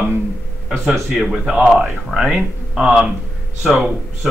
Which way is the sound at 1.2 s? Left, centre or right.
Centre.